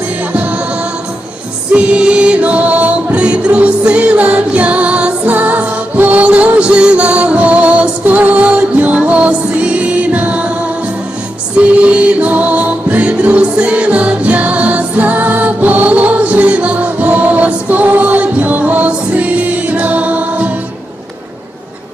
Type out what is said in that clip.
Сіном притрусила в ясла, положила Господнього сина. Сіном притрусила в ясла, положила Господнього сина.